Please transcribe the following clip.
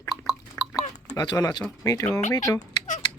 নাচো নাচো, Mithu Mithu.